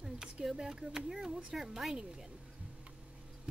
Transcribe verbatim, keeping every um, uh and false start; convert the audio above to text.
Let's go back over here and we'll start mining again.